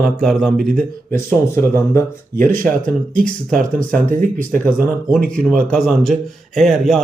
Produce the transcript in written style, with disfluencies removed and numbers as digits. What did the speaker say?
Atlardan biriydi ve son sıradan da yarış hayatının ilk startını sentetik pistte kazanan 12 numara Kazancı eğer yarın